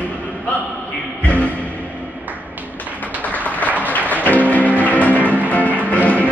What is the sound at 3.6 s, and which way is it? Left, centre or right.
Music, left.